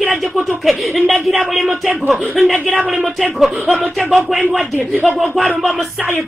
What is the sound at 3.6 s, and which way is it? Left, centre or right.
Speech, right.